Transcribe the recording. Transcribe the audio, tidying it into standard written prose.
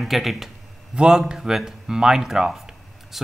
Get it worked with Minecraft. So